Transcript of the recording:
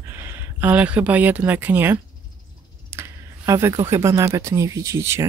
Ale chyba jednak nie. A wy go chyba nawet nie widzicie.